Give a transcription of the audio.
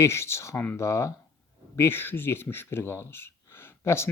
5 çıxanda 571 qalır. Bəs